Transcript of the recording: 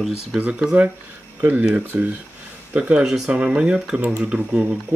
Можете себе заказать коллекцию. Такая же самая монетка, но уже другого.